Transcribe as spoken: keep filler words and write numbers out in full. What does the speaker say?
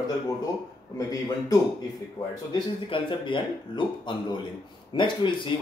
Further go to maybe even two if required. So this is the concept behind loop unrolling. Next we'll see.